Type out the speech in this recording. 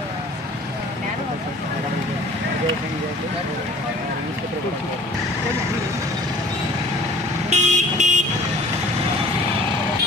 (no speech)